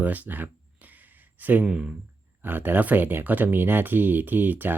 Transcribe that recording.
นะครับ ซึ่งแต่ละเฟสเนี่ยก็จะมีหน้าที่ที่จะ